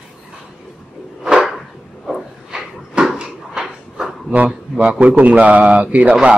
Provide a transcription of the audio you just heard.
Rồi, và cuối cùng là khi đã vào.